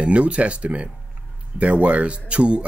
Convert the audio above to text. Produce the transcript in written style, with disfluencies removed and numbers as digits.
The New Testament, there was two.